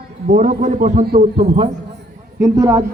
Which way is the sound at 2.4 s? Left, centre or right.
Centre.